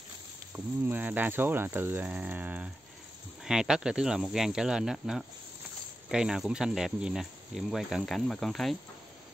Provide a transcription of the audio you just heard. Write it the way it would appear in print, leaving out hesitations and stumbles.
Cũng đa số là từ 2 tấc, tức là 1 gang trở lên đó. Nó cây nào cũng xanh đẹp gì nè, thì em quay cận cảnh mà con thấy.